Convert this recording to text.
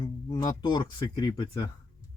На торкси кріпиться.